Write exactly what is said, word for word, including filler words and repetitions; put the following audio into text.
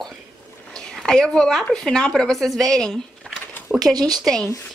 Aí eu vou lá pro final pra vocês verem o que a gente tem.